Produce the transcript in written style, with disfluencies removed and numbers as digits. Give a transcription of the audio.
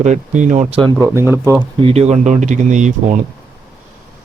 Redmi Note 7 Pro, നിങ്ങളിപ്പോൾ video കണ്ടുകൊണ്ടിരിക്കുന്ന ഈ ഫോണ്.